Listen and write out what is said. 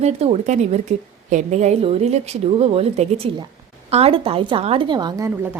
എടുത്ത് കൊടുക്കാൻ ഇവർക്ക്? എന്റെ കയ്യിൽ 1 ലക്ഷം രൂപ പോലും തികച്ചില്ല. അടുത്ത ആഴ്ച ആടിനെ വാങ്ങാനുള്ളതാ.